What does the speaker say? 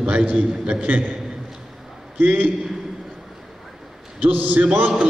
भाई जी रखे हैं कि जो सेवांत।